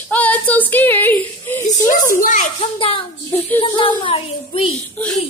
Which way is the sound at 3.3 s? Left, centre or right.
Centre.